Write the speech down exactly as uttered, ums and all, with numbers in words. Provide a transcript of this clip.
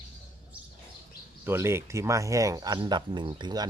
ตัวเลขที่มาแห้งอันดับหนึ่งถึงอัน